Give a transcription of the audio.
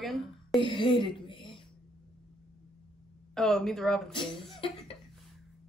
They hated me. Oh, Meet the Robinsons.